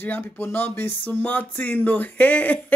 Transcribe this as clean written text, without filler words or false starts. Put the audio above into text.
Nigerian people no be small thing, no. Hey.